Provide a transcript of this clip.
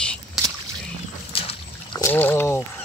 Oh.